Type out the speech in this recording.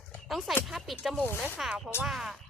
ต้องใส่ผ้าปิดจมูกด้วยค่ะ เพราะว่า